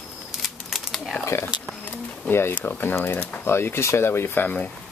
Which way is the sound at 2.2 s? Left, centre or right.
Left.